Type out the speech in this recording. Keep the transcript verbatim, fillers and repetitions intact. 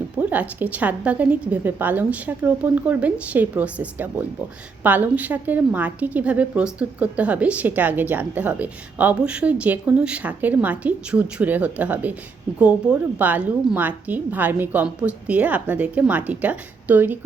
আজকে ছাদ বাগানে কীভাবে পালং শাক রোপণ করবেন সেই প্রসেসটা বলবো। পালং শাকের মাটি কিভাবে প্রস্তুত করতে হবে সেটা আগে জানতে হবে। অবশ্যই যে কোনো শাকের মাটি ঝুরঝুরে হতে হবে। গোবর, বালু, মাটি, ভার্মি কম্পোস্ট দিয়ে আপনাদেরকে মাটিটা তৈরি।